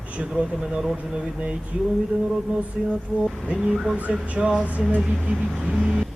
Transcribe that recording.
Щедротами народженого від неї тілом єдинородного Сина Твого, нині і повсякчас, і на віки віків.